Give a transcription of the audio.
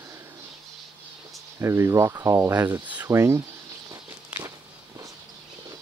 Every rock hole has its swing.